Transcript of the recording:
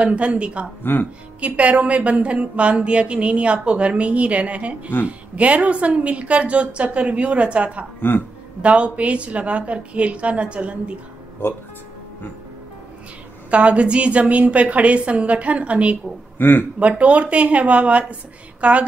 बंधन दिखा कि पैरों में बंधन बांध दिया कि नहीं नहीं आपको घर में ही रहना है। गैरों संग मिलकर जो चक्रव्यूह रचा था, दाव पेच लगाकर खेल का न चलन दिखा। बहुत अच्छा। कागजी जमीन पर खड़े संगठन अनेकों बटोरते हैं वाह।